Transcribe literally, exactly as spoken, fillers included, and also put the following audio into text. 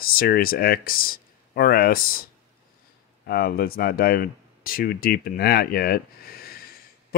Series X or S. Uh, let's not dive too deep in that yet.